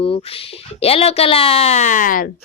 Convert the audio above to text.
Yellow color.